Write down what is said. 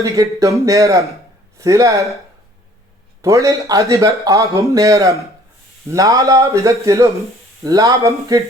கிட்டும் நேரம். சிலர் தொழில் அதிபர் ஆகும் நேரம். நாலா விதத்திலும் லாபம் கிட்டும்.